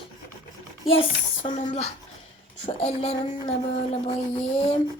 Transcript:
Yes, sonunda. Şu ellerimle böyle boyayayım.